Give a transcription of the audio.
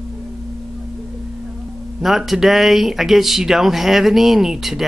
Not today. I guess you don't have it in you today.